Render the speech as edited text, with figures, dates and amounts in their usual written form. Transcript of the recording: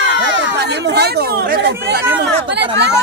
Planeemos algo, un reto, planeemos un reto para más.